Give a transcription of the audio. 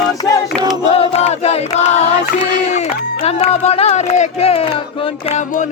বসে শুভ বাজাই বাঁশি, রান্না বাড়া রেখে এখন কেমন।